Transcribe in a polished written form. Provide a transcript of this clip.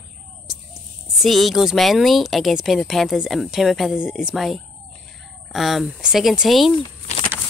Sea Eagles Manly against Penrith Panthers, and Penrith Panthers is my second team.